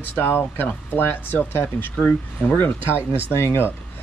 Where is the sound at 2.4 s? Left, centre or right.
Left.